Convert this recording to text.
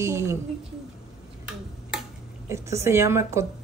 Esto se llama